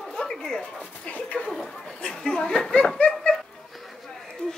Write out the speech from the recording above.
Nog een keer. Kom.